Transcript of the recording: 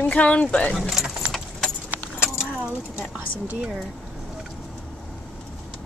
Cone, but oh wow, look at that awesome deer.